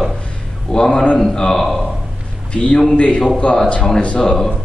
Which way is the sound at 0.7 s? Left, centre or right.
Left.